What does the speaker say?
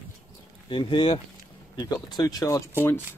In here, you've got the two charge points.